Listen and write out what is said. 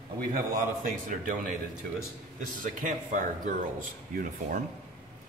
We have a lot of things that are donated to us. This is a Campfire Girls uniform.